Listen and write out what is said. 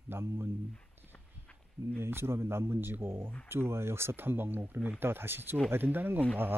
남문, 네, 이쪽으로 하면 남문지고, 이쪽으로 가야 역사탐방로. 그러면 이따가 다시 이쪽으로 와야 된다는 건가?